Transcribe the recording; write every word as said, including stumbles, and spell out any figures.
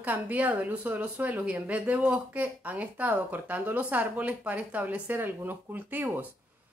Cambiado el uso de los suelos y en vez de bosque han estado cortando los árboles para establecer algunos cultivos.